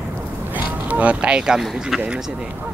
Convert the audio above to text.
Rồi tay cầm cái gì đấy nó sẽ để.